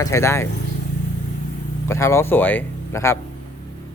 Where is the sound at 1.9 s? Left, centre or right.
Centre.